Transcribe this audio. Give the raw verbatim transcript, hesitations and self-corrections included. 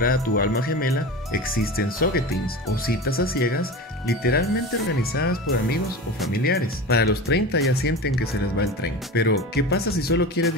A tu alma gemela, existen sogetins o citas a ciegas literalmente organizadas por amigos o familiares. Para los treinta ya sienten que se les va el tren. Pero, ¿qué pasa si solo quieres